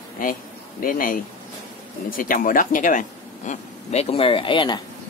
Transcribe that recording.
Đây, bé này mình sẽ trồng vào đất nha các bạn. Bé cũng ra rễ rồi nè.